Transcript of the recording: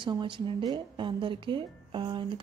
So much అండి అందరికీ. ఎందుకంటే.